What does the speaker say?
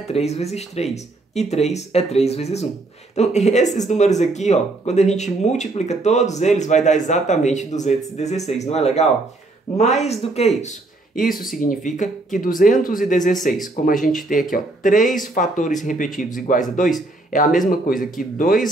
3 vezes 3. E 3 é 3 vezes 1. Então, esses números aqui, ó, quando a gente multiplica todos eles, vai dar exatamente 216, não é legal? Mais do que isso, isso significa que 216, como a gente tem aqui, ó, 3 fatores repetidos iguais a 2, é a mesma coisa que 2